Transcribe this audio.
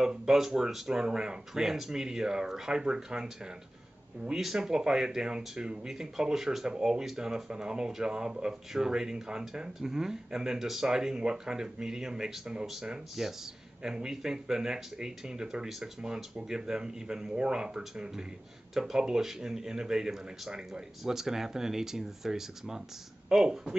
Buzzwords thrown around, transmedia or hybrid content. We simplify it down to, we think publishers have always done a phenomenal job of curating content and then deciding what kind of medium makes the most sense. Yes. And we think the next 18 to 36 months will give them even more opportunity to publish in innovative and exciting ways. What's going to happen in 18 to 36 months? Oh, we